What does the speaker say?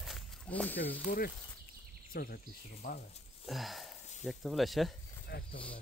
Bunkier z góry. Co to jakieś robale? Jak to w lesie? Jak to w lesie?